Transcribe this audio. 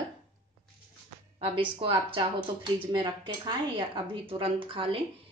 अब इसको आप चाहो तो फ्रिज में रख के खाएं या अभी तुरंत खा लें।